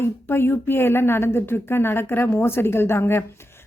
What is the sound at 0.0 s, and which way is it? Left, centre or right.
A woman's voice, left.